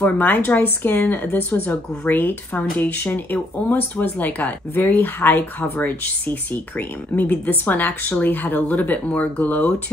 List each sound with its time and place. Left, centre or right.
0.0 s speech: left